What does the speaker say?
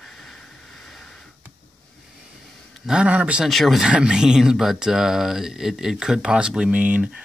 Not 100% sure what that means, but it could possibly mean